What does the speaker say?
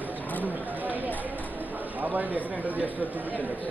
బాబాయిని ఎక్కడ ఎంటర్ చేస్తారో చూపించండి.